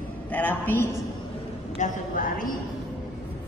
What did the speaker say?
Terapi udah kedua hari.